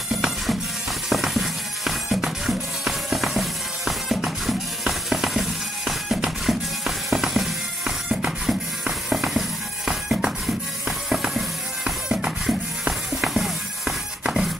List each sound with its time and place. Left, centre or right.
0.1 s music: centre
8.1 s music: centre